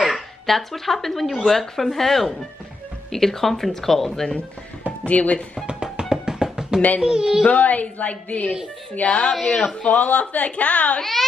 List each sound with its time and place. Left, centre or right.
0.0 s speech: centre
5.0 s a woman's voice: left
5.7 s music: centre
7.0 s a woman's voice: centre
7.4 s a woman's voice: left
11.0 s speech: centre